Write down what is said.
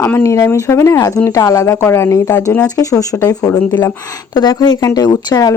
আমার নিরামিষভাবে না রাঁধুনিটা আলাদা করা নেই, তার জন্য আজকে শস্যটাই ফোড়ন দিলাম। তো দেখো এখানটায় উচ্ছে আর আলু।